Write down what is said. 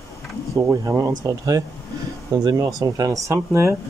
So, hier haben wir unsere Datei. Dann sehen wir auch so ein kleines Thumbnail.